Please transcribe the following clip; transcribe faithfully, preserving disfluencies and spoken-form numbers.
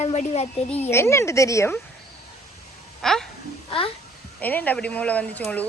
வடிவா தெரியும். என்னன்னு தெரியும்? ஆ, என்னண்டு அப்படி மூளை வந்துச்சு உங்களுக்கு?